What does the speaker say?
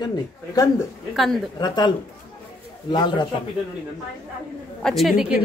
नहीं, कंद। कंद। रतालू, लाल रतालू। अच्छे दिखे।